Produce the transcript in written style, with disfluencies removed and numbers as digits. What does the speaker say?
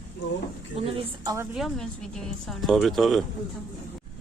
Bunu biz alabiliyor muyuz videoyu sonra? Tabii tabii.